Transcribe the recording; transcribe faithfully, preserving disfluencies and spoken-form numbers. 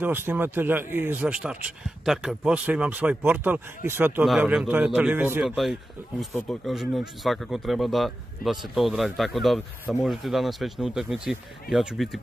Snimatelja i izveštač. Takav posao, imam svoj portal i sve to objavljujem, to je da, da televizija. Portal taj, usput to kažem, znači svakako treba da, da se to odradi. Tako da, da možete danas već na utakmici, ja ću biti